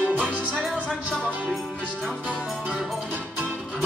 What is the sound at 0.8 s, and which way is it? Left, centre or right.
Music, centre.